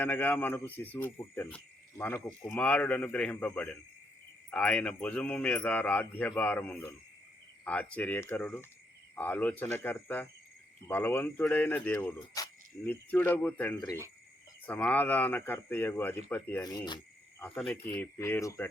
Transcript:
అనగా మనకు శిశువు పుట్టెను, మనకు కుమారుడు అనుగ్రహింపబడెను. ఆయన భుజము మీద రాజ్యభారముండును. ఆశ్చర్యకరుడు, ఆలోచనకర్త, బలవంతుడైన దేవుడు, నిత్యుడగు తండ్రి, సమాధానకర్తయగు అధిపతి అని అతనికి పేరు.